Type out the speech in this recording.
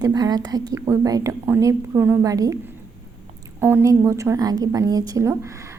ভাড়া থাকি ওই বাড়িটা অনেক পুরনো বাড়ি, অনেক বছর আগে বানিয়েছিল।